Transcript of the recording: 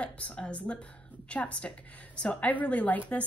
Lips as lip chapstick. So I really like this.